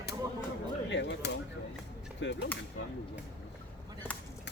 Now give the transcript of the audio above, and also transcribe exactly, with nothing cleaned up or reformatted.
เรียกว่าสองสองเสิร์ฟลงหันสองลูก